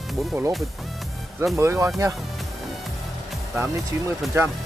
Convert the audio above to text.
Bốn quả lốp rất mới các bác nhá. 8 đến 90%.